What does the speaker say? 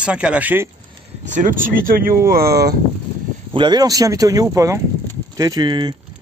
5 à lâcher. C'est le petit Bitonio. Vous l'avez l'ancien Bitonio ou pas, non? Tu sais, tu.